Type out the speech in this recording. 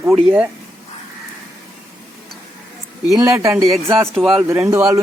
கூடிய inlet and exhaust valve ரெண்டு valve.